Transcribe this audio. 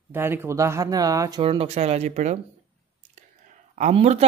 దానికి ఉదాహరణ చూడండి ఒకసారి ఎలా చెప్పాడు. అమృత.